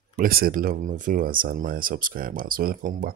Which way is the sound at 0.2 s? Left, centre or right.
Right.